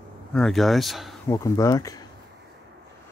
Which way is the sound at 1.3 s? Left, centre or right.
Centre.